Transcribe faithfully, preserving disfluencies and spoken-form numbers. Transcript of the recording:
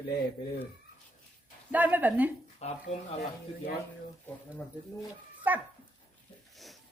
เลยไปเลย ได้ไหมแบบนี้ ครับผมเอาล่ะสุดยอด กดน้ำมันติดนวด แซ่บ